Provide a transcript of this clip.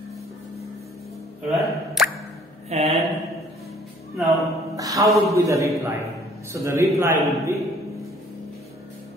Alright, and now how would be the reply? So the reply would be